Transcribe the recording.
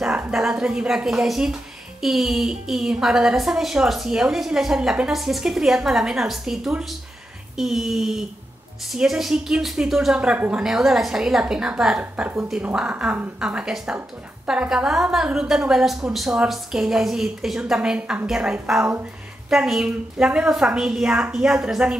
De l'altre llibre que he llegit i m'agradarà saber això, si heu llegit La Xari i la Pena, si és que he triat malament els títols i si és així, quins títols em recomaneu de la Shari Lapena per continuar amb aquesta autora. Per acabar amb el grup de novel·les consorts que he llegit juntament amb Guerra i Pau, tenim La meva família i altres animals.